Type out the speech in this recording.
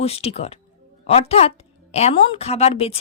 পুষ্টিকর, অর্থাৎ এমন খাবার বেছে।